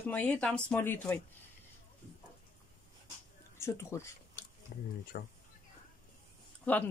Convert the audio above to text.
Моей там с молитвой. Что ты хочешь? Ничего. Ладно.